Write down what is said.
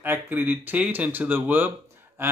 Accreditate into the verb.